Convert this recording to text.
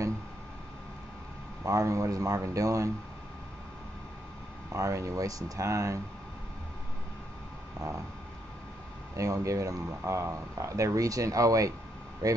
Marvin, what is Marvin doing? Marvin, you're wasting time. They're going to give it a... They're reaching. Oh, wait.